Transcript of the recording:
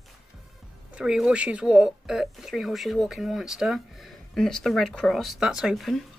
Three Horseshoes Walk in Warminster, and it's the Red Cross. That's open.